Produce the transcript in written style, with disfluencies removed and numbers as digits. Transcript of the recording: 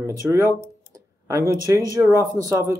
Material. I'm going to change the roughness of it.